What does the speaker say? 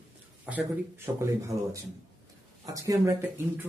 আশা করি সকলেই ভালো আছেন। আজকে আমরা একটা ইন্ট্রো।